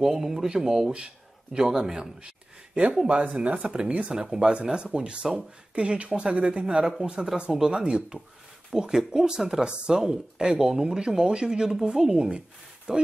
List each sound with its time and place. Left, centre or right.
0.0 s speech: centre
0.9 s speech: right